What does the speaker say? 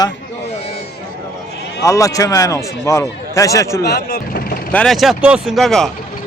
Allah köməyin olsun, var ol. Təşəkkürlər. Bərəkətli olsun qaqa.